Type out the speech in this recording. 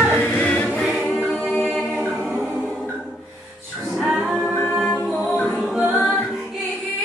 주 사랑 모든 것.